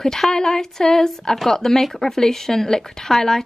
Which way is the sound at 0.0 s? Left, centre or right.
Centre.